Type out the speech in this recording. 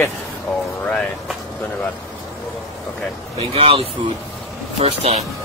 All right. Dhonnobad. Okay. Bengali food. First time.